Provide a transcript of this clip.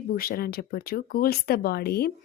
Booster అని చెప్పొచ్చు. Cools the body.